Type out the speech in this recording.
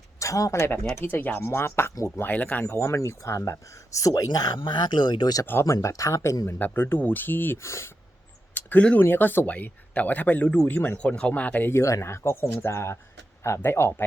ชอบอะไรแบบเนี้ยพี่จะย้ำว่าปักหมุดไว้แล้วกัน เพราะว่ามันมีความแบบสวยงามมากเลย โดยเฉพาะเหมือนแบบถ้าเป็นเหมือนแบบฤดูที่ คือฤดูนี้ก็สวย แต่ว่าถ้าเป็นฤดูที่เหมือนคนเขามากันเยอะๆอะนะ ก็คงจะได้ออกไป